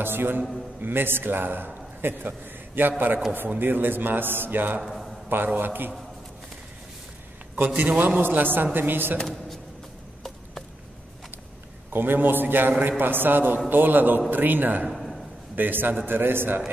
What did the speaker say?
Oración mezclada. Ya para confundirles más, ya paro aquí. Continuamos la Santa Misa. Como hemos ya repasado toda la doctrina de Santa Teresa.